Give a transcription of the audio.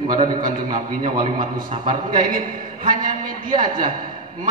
Ada di Kanjeng Nabinya walimatus safar. Enggak, ini hanya media aja.